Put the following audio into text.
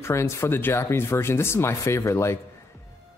Prints for the Japanese version. This is my favorite. Like,